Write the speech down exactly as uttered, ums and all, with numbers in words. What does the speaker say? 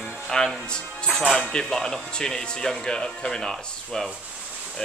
And to try and give like an opportunity to younger upcoming artists as well.